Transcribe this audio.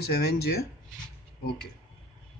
7J. Okay.